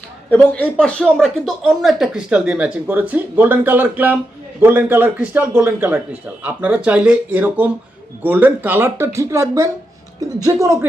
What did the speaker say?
এবং এই পাশেও আমরা কিন্তু অন্য একটা ক্রিস্টাল দিয়ে ম্যাচিং করেছি, golden colour clam, golden colour crystal, golden colour crystal. আপনারা চাইলে এরকম গোল্ডেন কালারটা ঠিক রাখবেন, কিন্তু যে কোনো।